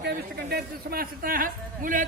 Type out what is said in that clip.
విష్ణుకంఠే సమాశ్రితాః మూలే.